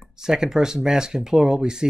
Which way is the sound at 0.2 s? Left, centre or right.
Centre.